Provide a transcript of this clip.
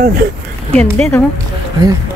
Yan din, oh.